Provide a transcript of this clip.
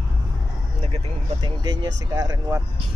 Nagating Batangueño si Karen Watt.